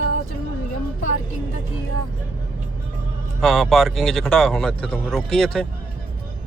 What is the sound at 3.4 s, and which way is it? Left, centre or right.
Speech, centre.